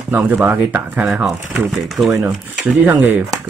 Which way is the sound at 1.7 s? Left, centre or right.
Centre.